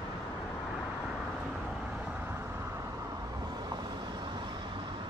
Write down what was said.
(no speech)